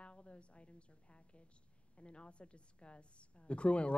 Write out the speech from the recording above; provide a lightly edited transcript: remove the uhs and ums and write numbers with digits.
How those items are packaged, and then also discuss. The crew went